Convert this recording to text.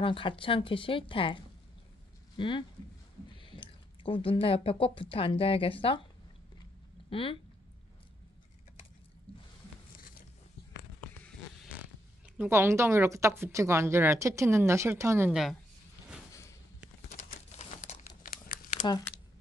너랑 같이 앉기 싫대. 응? 꼭 누나 옆에 꼭 붙어 앉아야겠어? 응? 누가 엉덩이 이렇게 딱 붙이고 앉으래. 티티 누나 싫다는데. 자.